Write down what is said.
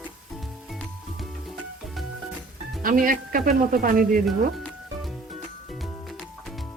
আমি 1 কাপের মতো পানি দিয়ে দিব।